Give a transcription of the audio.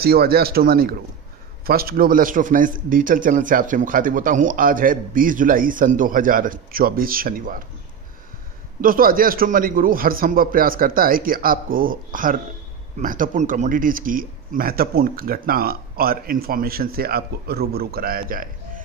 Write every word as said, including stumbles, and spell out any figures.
C E O Ajay Astro Money Guru, first global astro finance digital channel से आपसे मुखातिब होता हूं। आज है बीस जुलाई सन दो हज़ार चौबीस शनिवार। दोस्तों, अजय एस्ट्रो मनी गुरु हर संभव प्रयास करता है कि आपको हर महत्वपूर्ण कमोडिटीज़ की महत्वपूर्ण घटना और इन्फॉर्मेशन से आपको रूबरू कराया जाए।